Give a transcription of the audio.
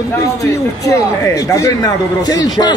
Questi uccelli. Da dove è nato però questo uccello?